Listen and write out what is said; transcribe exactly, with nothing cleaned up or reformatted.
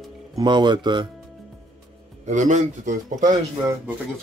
Małe te elementy, to jest potężne. Do tego.